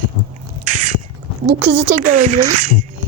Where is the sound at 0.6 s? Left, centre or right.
Right.